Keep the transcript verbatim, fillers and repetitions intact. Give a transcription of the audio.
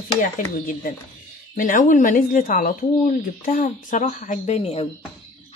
فيها حلو جدا. من أول ما نزلت على طول جبتها، بصراحة عجباني قوي.